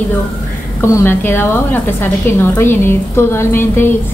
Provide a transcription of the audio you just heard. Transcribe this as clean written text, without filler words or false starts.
Como me ha quedado ahora, a pesar de que no rellené totalmente.